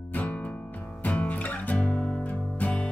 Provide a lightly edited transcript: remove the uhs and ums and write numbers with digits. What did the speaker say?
(no speech)